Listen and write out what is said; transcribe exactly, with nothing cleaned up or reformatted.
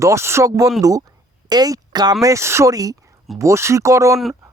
দর্শক বন্ধু, এই কামেশ্বরী বশীকরণ।